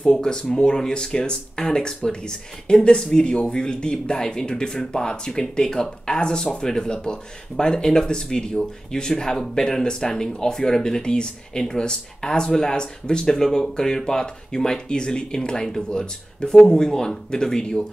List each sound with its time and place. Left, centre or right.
0.0 s speech: centre